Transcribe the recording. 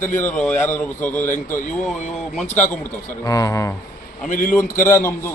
ಇರೋರು ಯಾರಾದ್ರು ಸೋತೋದ್ರೆ ಹೆಂಗ್ ಇವು ಇವು ಮಂಚ್ಕ ಹಾಕೊಂಡ್ಬಿಡ್ತಾವ ಸರ್ ಇವು. ಹಾಂ ಹಾಂ ಆಮೇಲೆ ಇಲ್ಲಿ ಒಂದು ಕರ ನಮ್ದು.